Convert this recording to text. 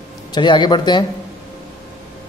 चलिए आगे बढ़ते हैं।